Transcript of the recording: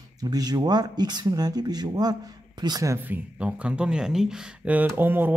بجوار x فين غادي؟ بجوار plus l'infini. Donc كنظن يعني الأمور.